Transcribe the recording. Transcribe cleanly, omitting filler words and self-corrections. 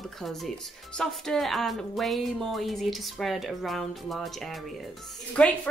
because it's softer and way more easier to spread around large areas. It's great for